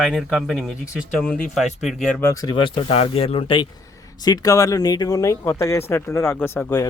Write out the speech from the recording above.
Pioneer company music system ఉంది. 5 speed gear box, reverse తోటి 6 గేర్లు ఉంటాయి. సీట్ కవర్లు నీట్గా ఉన్నాయి, కొత్తగా వేసినట్టున్నారు. అగ్గో సగ్గో.